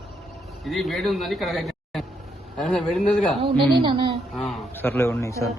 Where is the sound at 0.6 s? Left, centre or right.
Centre.